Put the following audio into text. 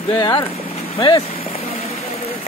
यार महेश।